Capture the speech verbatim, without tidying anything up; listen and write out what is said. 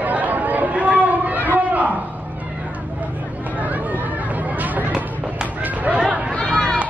Tujuh dua belas.